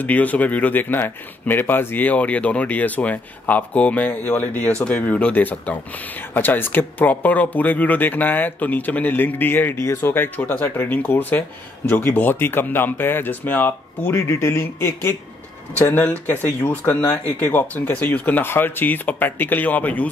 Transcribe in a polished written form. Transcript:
DSO पे video देखना है, मेरे पास ये और ये दोनों DSO हैं, आपको मैं ये वाले DSO पे भी वीडियो दे सकता हूँ। अच्छा, इसके प्रॉपर और पूरे वीडियो देखना है तो नीचे मैंने लिंक दी है। DSO का एक छोटा सा ट्रेनिंग कोर्स है जो कि बहुत ही कम दाम पे है, जिसमें आप पूरी डिटेलिंग, एक एक चैनल कैसे यूज़ करना है, एक एक ऑप्शन कैसे यूज़ करना है, हर चीज़ और प्रैक्टिकली वहाँ पर यूज़।